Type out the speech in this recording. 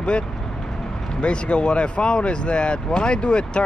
Bit. Basically what I found is that when I do a